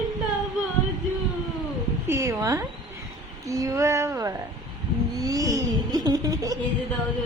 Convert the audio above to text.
কি মা, কি বাবা? এই যে দাও।